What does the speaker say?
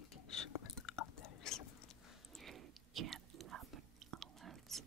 Communication with others can't happen unless.